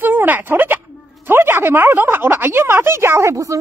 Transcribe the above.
是物呢，瞅这家，瞅这家给毛整跑了。哎呀妈，这家伙还不是。